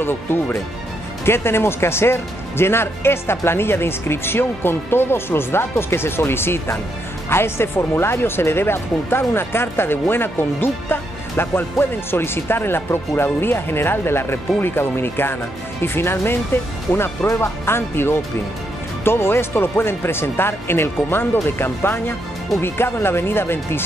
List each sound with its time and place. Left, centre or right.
0.0 s speech: left